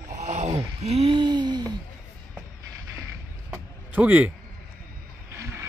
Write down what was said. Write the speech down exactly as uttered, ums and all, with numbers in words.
아우. 저기.